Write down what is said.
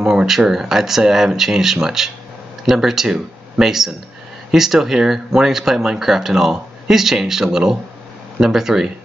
More mature, I'd say I haven't changed much. Number 2. Mason. He's still here, wanting to play Minecraft and all. He's changed a little. Number 3.